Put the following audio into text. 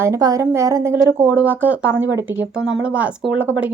അതിന് പകരം വേറെ എന്തെങ്കിലും ഒരു കോഡ് വാക്ക് പറഞ്ഞ് പഠിപ്പിക്കും. ഇപ്പം നമ്മൾ സ്കൂളിലൊക്കെ പഠിക്കുമ്പോൾ.